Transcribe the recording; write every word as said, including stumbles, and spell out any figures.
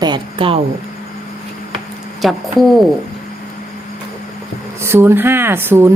แปดเก้า จับคู่ ศูนย์ห้าศูนย์